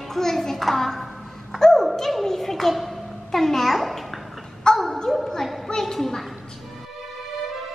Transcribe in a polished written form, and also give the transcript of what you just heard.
Close it off. Ooh, did we forget the milk? Oh, you put way too much.